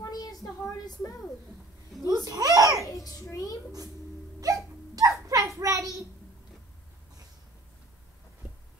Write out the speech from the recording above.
20 is the hardest mode. Who cares? Extreme? Just press ready.